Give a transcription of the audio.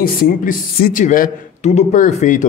Simples, se tiver tudo perfeito.